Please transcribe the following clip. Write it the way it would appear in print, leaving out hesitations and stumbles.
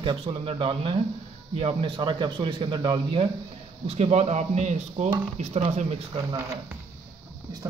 Capsule अंदर डालना है। ये आपने सारा कैप्सूल इसके अंदर डाल दिया है। उसके बाद आपने इसको इस तरह से मिक्स करना है, इस तरह।